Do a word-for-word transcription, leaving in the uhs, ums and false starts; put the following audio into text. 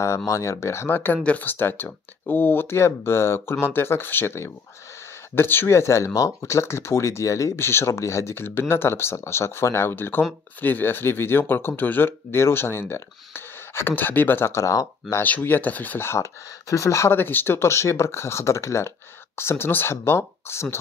ماني ربي يرحمها كان ندير فص تاع الثوم، وطياب كل منطقة كيفاش يطيبوا. درت شوية تاع الماء وطلقت ال poulet ديالي باش يشرب لي هذيك البنه تاع البصل. À chaque fois نعاود لكم في les في les vidéos نقول لكم toujours ديروا واش راني ندير. حكمت حبيبه تاع قرعه مع شوية تاع فلفل حار، فلفل حار هذاك شتو طرشي برك خضر clair، قسمت نص حبه قسمت.